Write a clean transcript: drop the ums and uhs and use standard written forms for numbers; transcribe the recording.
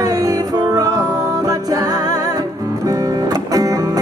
For all my time.